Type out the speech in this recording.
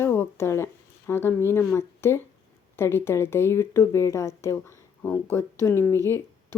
ಹೋಗ್ತಾಳೆ. ಆಗ ಮೀನಾ ಮತ್ತೆ ತಡಿತಾಳೆ, ದಯವಿಟ್ಟು ಬೇಡ ಅತ್ತೆ, ಗೊತ್ತು ನಿಮಗೆ.